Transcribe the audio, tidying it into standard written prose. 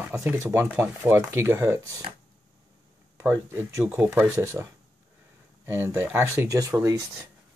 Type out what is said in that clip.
I think it's a 1.5 gigahertz dual core processor, and they actually just released